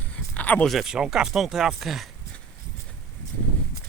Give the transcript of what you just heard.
A może wsiąka w tą trawkę?